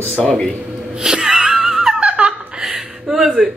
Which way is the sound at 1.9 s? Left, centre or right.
Right.